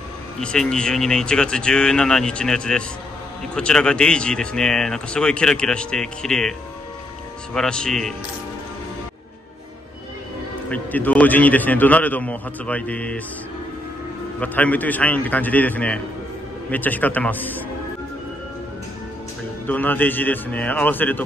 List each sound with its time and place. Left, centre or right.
0.4 s a man's voice: centre
7.5 s a man's voice: centre
10.7 s a man's voice: centre
14.4 s a man's voice: centre
19.6 s a man's voice: centre